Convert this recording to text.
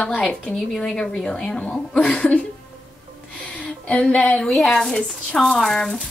Life, can you be like a real animal? And then we have his charm.